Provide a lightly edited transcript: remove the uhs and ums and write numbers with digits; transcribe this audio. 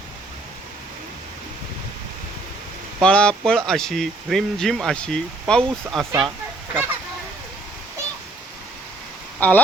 पळापळ अशी, रिमझिम अशी, पाऊस असा का आला.